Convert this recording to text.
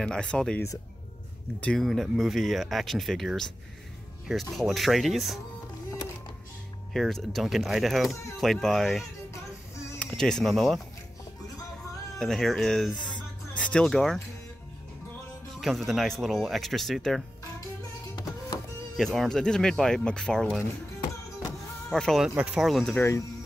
And I saw these Dune movie action figures. Here's Paul Atreides. Here's Duncan Idaho, played by Jason Momoa. And then here is Stilgar. He comes with a nice little extra suit there. He has arms. These are made by McFarlane. McFarlane's a very